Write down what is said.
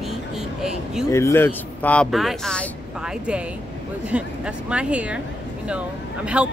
B-E-A-U-T. It looks fabulous. I by day. That's my hair. You know, I'm helping.